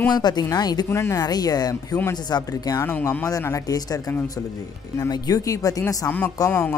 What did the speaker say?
இவங்க வந்து பார்த்தீங்கன்னா இதுக்கு முன்னாடி நான் நிறைய ஹியூமன்ஸை சாப்பிட்ருக்கேன், ஆனால் உங்கள் அம்மா தான் நல்லா டேஸ்ட்டாக இருக்காங்கன்னு சொல்லுது. நம்ம கியூக்கி பார்த்தீங்கன்னா செம்ம கோவம் அவங்க.